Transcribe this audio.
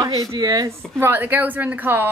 Hideous. Right, the girls are in the car.